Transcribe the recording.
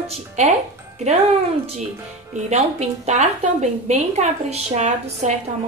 É grande. Irão pintar também bem caprichado, certo? A